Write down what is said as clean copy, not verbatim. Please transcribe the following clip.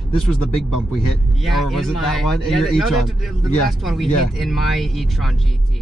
This was the big bump we hit. Yeah, or was it that one? In your e-tron? The last one we hit in my e-tron GT.